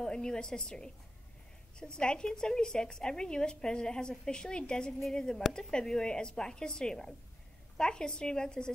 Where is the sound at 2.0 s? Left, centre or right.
Centre.